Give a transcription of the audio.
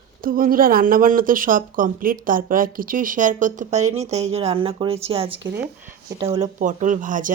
তো বন্ধুরা, রান্নাবান্না তো সব কমপ্লিট, তারপর আর কিছুই শেয়ার করতে পারিনি। তাই এই যে রান্না করেছি আজকের, এটা হলো পটল ভাজা।